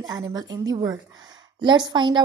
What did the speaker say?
Animal in the world. Let's find out.